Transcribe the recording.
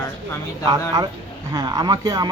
আমি আর হ্যাঁ, আমাকে।